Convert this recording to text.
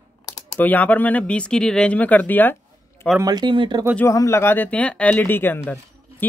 तो यहाँ पर मैंने 20 की रेंज में कर दिया है और मल्टीमीटर को जो हम लगा देते हैं एलईडी के अंदर कि।